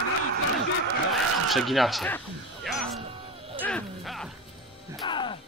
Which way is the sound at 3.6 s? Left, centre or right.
Centre.